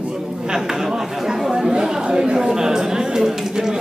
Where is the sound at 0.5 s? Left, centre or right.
Centre.